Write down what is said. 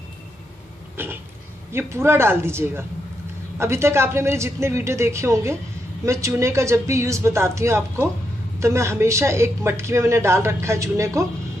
ये पूरा डाल दीजिएगा। अभी तक आपने मेरे जितने वीडियो देखे होंगे, मैं चूने का जब भी यूज़ बताती हूँ आपको, तो मैं हमेशा एक मटकी में मैंने डाल रखा है चूने को।